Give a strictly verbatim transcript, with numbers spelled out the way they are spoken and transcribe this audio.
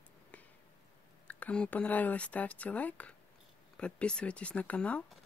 Кому понравилось, ставьте лайк, подписывайтесь на канал.